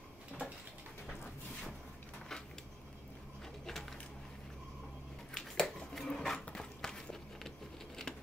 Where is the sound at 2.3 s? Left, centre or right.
Centre.